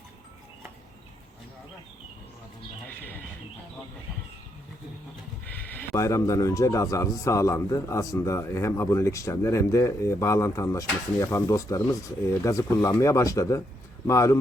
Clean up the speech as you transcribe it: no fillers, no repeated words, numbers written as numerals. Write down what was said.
Bayramdan önce gaz arzı sağlandı. Aslında hem abonelik işlemler hem de bağlantı anlaşmasını yapan dostlarımız gazı kullanmaya başladı. Malum.